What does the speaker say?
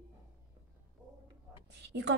E